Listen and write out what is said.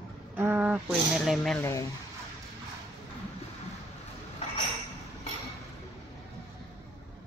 Kuih mele-mele.